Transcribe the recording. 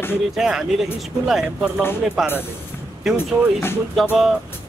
चाहिँ हामीले स्कुललाई ह्याम्पर नहुने पाराले दिउँसो स्कुल जब।